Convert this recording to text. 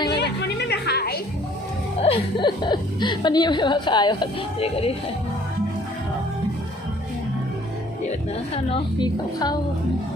วันนี้ไม่ไปขาย วันนี้ไม่มาขายวันเด็กอันนี้ เดี๋ยวนะคะเนาะมีกับข้าว